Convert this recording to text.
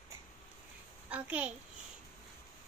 Okay.